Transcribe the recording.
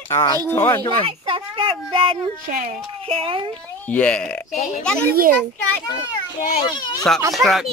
Ah, cepat, cepat. Like, subscribe dan share. Share. Yeah. Jangan lupa subscribe. Subscribe.